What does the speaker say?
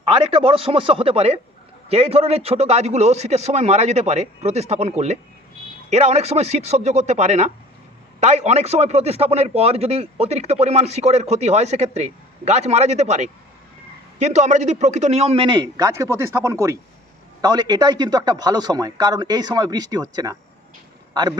আর একটা বড় সমস্যা হতে পারে যে এই ধরনের ছোট গাছগুলো শীতের সময় মারা যেতে পারে প্রতিস্থাপন করলে। এরা অনেক সময় শীত সহ্য করতে পারে না, তাই অনেক সময় প্রতিস্থাপনের পর যদি অতিরিক্ত পরিমাণ শিকড়ের ক্ষতি হয় সেক্ষেত্রে গাছ মারা যেতে পারে। কিন্তু আমরা যদি প্রকৃত নিয়ম মেনে গাছকে প্রতিস্থাপন করি তাহলে এটাই কিন্তু একটা ভালো সময়, কারণ এই সময় বৃষ্টি হচ্ছে না। আর